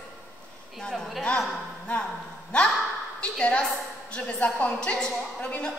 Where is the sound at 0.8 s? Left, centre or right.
Centre.